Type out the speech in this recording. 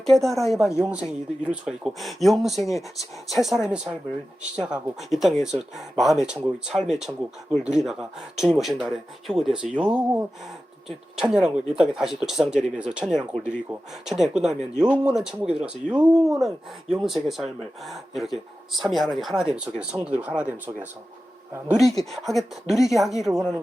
깨달아야만 영생이 이룰 수가 있고 영생의 새 사람의 삶을 시작하고 이 땅에서 마음의 천국, 삶의 천국을 누리다가 주님 오신 날에 휴거돼서 영원 천년왕국, 이 땅에 다시 또 지상재림에서 천년왕국을 누리고 천년이 끝나면 영원한 천국에 들어가서 영원한 영생의 삶을 이렇게 삼위 하나님 하나됨 속에서, 성도들 하나됨 속에서 누리게 하기를 원하는.